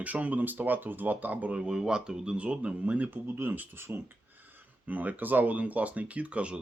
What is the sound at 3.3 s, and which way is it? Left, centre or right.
Speech, right.